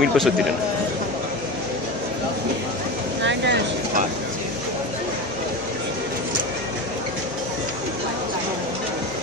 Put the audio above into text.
Mil pesos tienen.